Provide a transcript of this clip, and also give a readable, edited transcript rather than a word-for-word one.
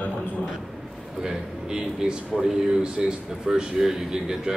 关注他。 Okay, he been supporting you since the first year you didn't get drafted.